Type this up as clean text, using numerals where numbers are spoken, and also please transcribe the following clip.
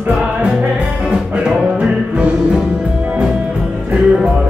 Right hand, I only grew.